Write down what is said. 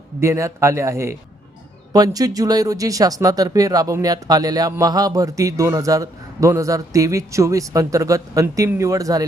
देण्यात आले आहे. 25 जुलै रोजी शासनातर्फे राबवण्यात आलेल्या महाभरती 2023-24 अंतर्गत अंतिम निवड झालेल्या.